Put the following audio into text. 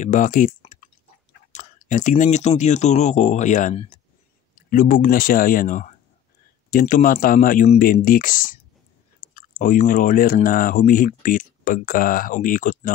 Bakit? Yan, tignan nyo itong tinuturo ko. Ayan. Lubog na siya. Ayan, oh. Diyan tumatama yung Bendix o yung roller na humihigpit pagka umiikot.